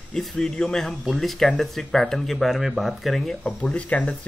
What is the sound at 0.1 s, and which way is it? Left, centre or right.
Speech, centre.